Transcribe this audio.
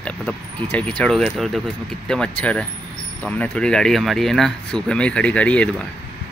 मतलब कीचड़ कीचड़ हो गया था। और देखो इसमें कितने मच्छर है। तो हमने थोड़ी गाड़ी हमारी है ना सूखे में ही खड़ी करी है इस बार।